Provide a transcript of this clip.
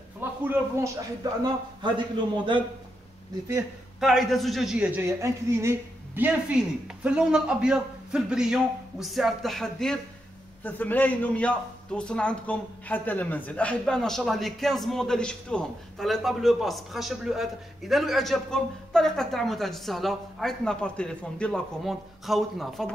في la couleur blanche احبائنا، هذيك le modèle اللي فيه قاعدة زجاجيه جاية inclinée bien finie في اللون الأبيض في ال brillant، والسعر تاعها دير 3 ملايين و100، توصل عندكم حتى للمنزل. احبائنا ان شاء الله les 15 موديل اللي شفتوهم تاع les tables basses بخشب le hêtre، إذا لو إعجابكم طريقه التعامل تاع سهلة، عيطنا par téléphone، دير la commande. خاوتنا فضلا.